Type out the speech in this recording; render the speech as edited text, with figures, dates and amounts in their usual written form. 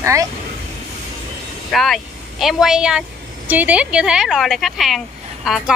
Đấy. Rồi, em quay chi tiết như thế rồi là khách hàng.